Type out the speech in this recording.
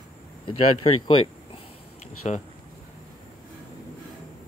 It dried pretty quick. So.